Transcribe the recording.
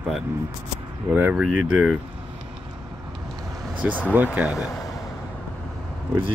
Button, whatever you do. Just look at it. Would you?